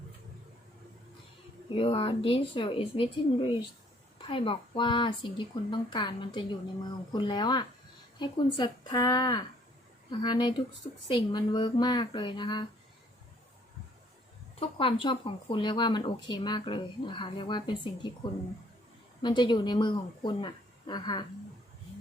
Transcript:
Your desire is within reach. ไพ่บอกว่าสิ่งที่คุณต้องการมันจะอยู่ในมือของคุณแล้วอะ่ะ ให้คุณศรัทธานะคะ ในทุกสิ่งมัน work มากเลยนะคะ ทุกความชอบของคุณเรียกว่ามันโอเคมากเลยนะคะ เรียกว่าเป็นสิ่งที่คุณ มันจะอยู่ในมือของคุณน่ะนะคะ